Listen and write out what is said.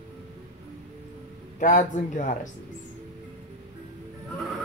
Gods and goddesses.